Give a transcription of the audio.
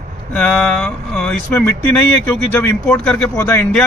इसमें मिट्टी नहीं है, क्योंकि जब इंपोर्ट करके पौधा इंडिया